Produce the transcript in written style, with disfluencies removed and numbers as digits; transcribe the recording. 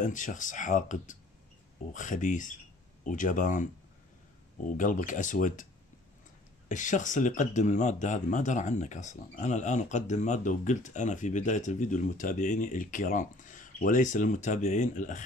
أنت شخص حاقد وخبيث وجبان وقلبك أسود. الشخص اللي قدم المادة هذه ما درى عنك أصلا. أنا الآن أقدم مادة، وقلت أنا في بداية الفيديو للمتابعين الكرام وليس للمتابعين.